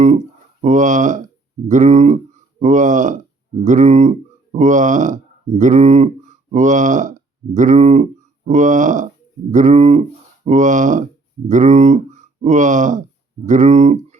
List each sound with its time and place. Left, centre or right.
0.6 s speech: right